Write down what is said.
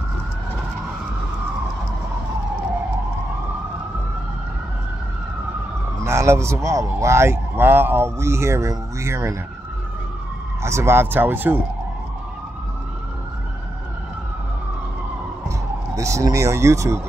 I'm a 9/11 survivor. Why are we hearing what we hearing now? I survived Tower 2. Listen to me on YouTube.